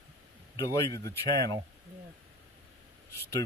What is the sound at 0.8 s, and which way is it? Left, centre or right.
Speech, centre.